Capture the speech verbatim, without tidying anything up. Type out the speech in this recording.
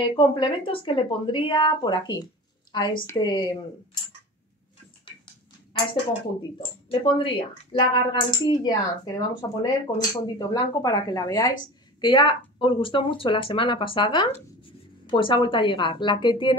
Eh, complementos que le pondría por aquí a este, a este conjuntito. Le pondría la gargantilla que le vamos a poner con un fondito blanco para que la veáis, que ya os gustó mucho la semana pasada, pues ha vuelto a llegar. La que tiene